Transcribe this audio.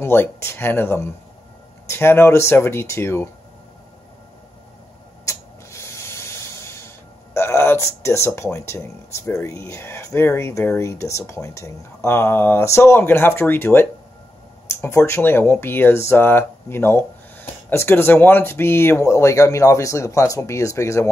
Like 10 of them. 10 out of 72. That's disappointing. It's very, very, very disappointing. So I'm going to have to redo it. Unfortunately, I won't be as, you know, as good as I want it to be. Like, I mean, obviously the plants won't be as big as I want.